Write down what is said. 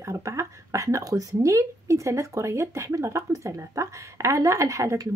4، راح نأخذ 2 من 3 كريات تحمل الرقم 3. على الحالات.